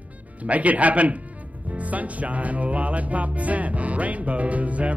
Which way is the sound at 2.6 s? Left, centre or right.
Right.